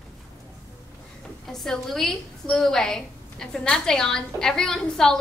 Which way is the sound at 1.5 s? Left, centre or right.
Centre.